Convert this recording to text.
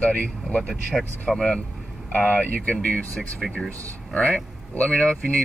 Steady, let the checks come in. You can do six figures. All right. Let me know if you need.